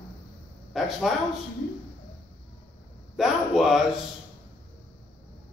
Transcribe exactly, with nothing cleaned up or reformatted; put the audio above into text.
X-Files? Mm-hmm. That was.